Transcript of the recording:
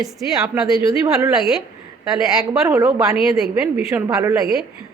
এসেছি। আপনাদের যদি ভালো লাগে তাহলে একবার হলেও বানিয়ে দেখবেন, ভীষণ ভালো লাগে।